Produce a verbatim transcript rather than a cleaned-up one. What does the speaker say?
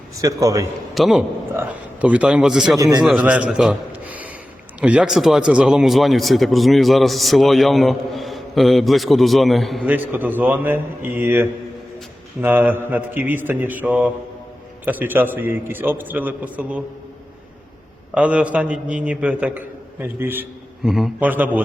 Святковий. Та ну, Так. то вітаємо вас зі святом День Незалежності. Незалежності. Так. Як ситуація загалом у Званівці? Я так розумію, зараз село явно е, близько до зони. Близько до зони і на, на такій відстані, що час від часу є якісь обстріли по селу. Але останні дні ніби так менш більш Угу. можна бути.